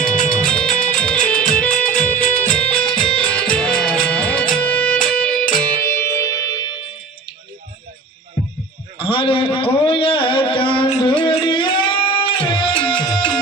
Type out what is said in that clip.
હરે ઓયા ચાંદુડિયા.